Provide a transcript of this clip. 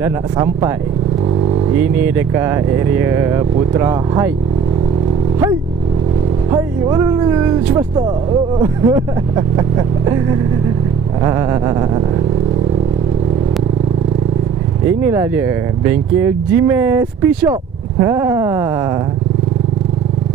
Dah nak sampai. Ini dekat area Putra Heights. Hai. Hai, Superstar. Inilah dia bengkel Jimmy Speed Shop. Ha.